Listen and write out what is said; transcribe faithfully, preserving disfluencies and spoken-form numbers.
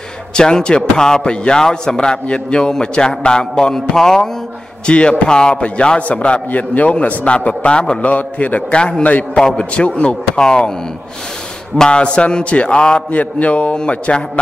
ចឹងជាផលប្រយោជន៍សម្រាប់ញាតិញោមម្ចាស់ដើមបុណ្យផង ជាផលប្រយោជន៍សម្រាប់ញាតិញោមនៅស្ដាប់ទៅតាមរលកធាតុអាកាសនៃប៉ុស្តិ៍វិទ្យុនោះផង។ បើសិនជាអត់ញាតិញោមម្ចាស់